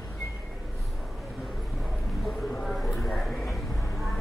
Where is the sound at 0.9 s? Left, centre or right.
Centre.